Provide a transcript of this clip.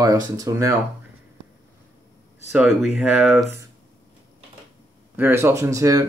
BIOS until now. So we have various options here.